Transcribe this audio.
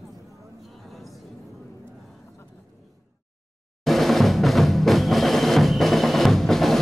(no speech)